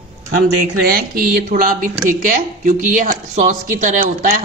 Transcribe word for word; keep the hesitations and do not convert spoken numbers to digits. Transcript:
हम देख रहे हैं कि ये थोड़ा अभी थिक है क्योंकि ये सॉस की तरह होता है।